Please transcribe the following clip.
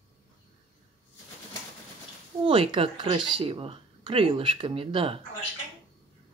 Ой, как красиво. Крылышками, да.